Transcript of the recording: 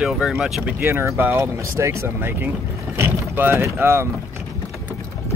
Still very much a beginner by all the mistakes I'm making, but.